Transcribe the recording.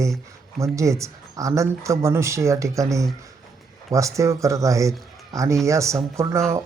म्हणजेच अनंत मनुष्य या ठिकाणी वास्तव्य करत आहेत आणि या संपूर्ण.